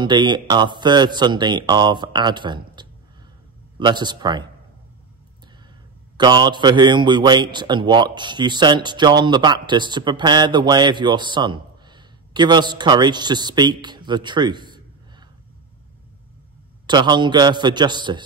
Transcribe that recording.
Sunday, our third Sunday of Advent. Let us pray. God, for whom we wait and watch, you sent John the Baptist to prepare the way of your Son. Give us courage to speak the truth, to hunger for justice.